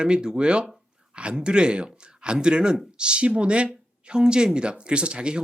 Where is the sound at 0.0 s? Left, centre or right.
Right.